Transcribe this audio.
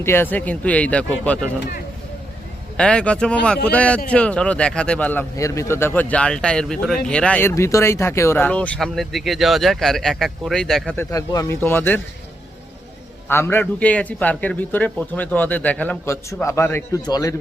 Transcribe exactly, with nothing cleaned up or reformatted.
আছে কিন্তু এই দেখো কত সুন্দর। হ্যাঁ কচ্ছপ মামা কোথায় যাচ্ছ? চলো দেখাতে পারলাম। এর ভিতর দেখো জালটা এর ভিতরে ঘেরা, এর ভিতরেই থাকে ওরা। চলো সামনের দিকে যাওয়া যাক, আর এক এক করেই দেখাতে থাকবো আমি তোমাদের। আমরা ঢুকে গেছি পার্কের ভিতরে। প্রথমে তোমাদের দেখালাম কচ্ছপ, আবার একটু জলের।